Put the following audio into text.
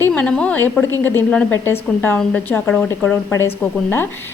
మనము ఎప్పటికి ఇంకా దీంట్లోనే పెట్టేసుకుంటా ఉండొచ్చు, అక్కడ ఒకటి ఇక్కడ ఒకటి పడేసుకోకుండా.